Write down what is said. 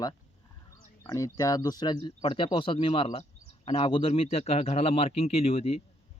आणि त्या दुसऱ्या पडत्या पावसात मी मारला आणि अगोदर मी त्या घडाला मार्किंग केली होती.